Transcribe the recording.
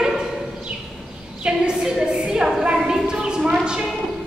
Can you see the sea of black beetles marching?